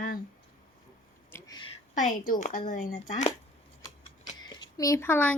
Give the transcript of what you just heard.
าง ไปดูกันเลยนะจ๊ะ มีพลัง